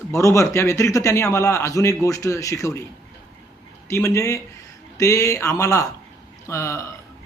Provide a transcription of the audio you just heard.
बरोबर त्या व्यतिरिक्त त्यांनी आम्हाला अजून एक गोष्ट शिकवली, ती म्हणजे ते आम्हाला.